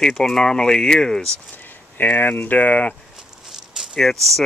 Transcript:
People normally use. And it's